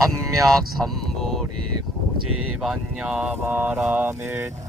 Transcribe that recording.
삼맥삼보리 고지반야바라밀.